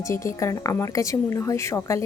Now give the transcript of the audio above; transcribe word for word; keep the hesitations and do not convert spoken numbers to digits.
নিজেকে, কারণ আমার কাছে মনে হয় সকালে।